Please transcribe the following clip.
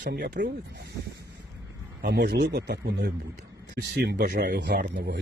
Я привикну. А можливо, так воно і буде. Всім бажаю гарного.